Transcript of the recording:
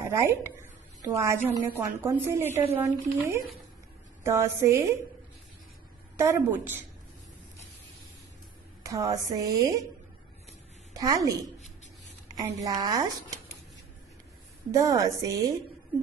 Right? तो आज हमने कौन कौन से लेटर लर्न किए? त से तरबूज, थ से थाली and last the से।